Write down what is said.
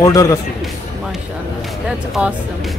Border का students. माशाल्लाह, that's awesome.